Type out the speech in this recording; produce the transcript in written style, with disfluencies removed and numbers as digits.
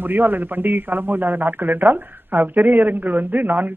முறையோ அல்லது பண்டிகை காலமோ இல்லாத நாட்கள் என்றால் திரையரங்குகள் வந்து 4